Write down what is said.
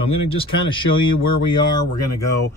I'm going to just kind of show you where we are. We're going to go